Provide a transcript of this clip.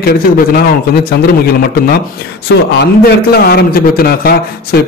கிடைச்சது பார்த்தீங்கன்னா அவனுக்கு வந்து சந்திரமுகியில் மட்டும்தான். ஸோ அந்த இடத்துல ஆரம்பிச்சு பார்த்தீங்கன்னாக்கா ஸோ.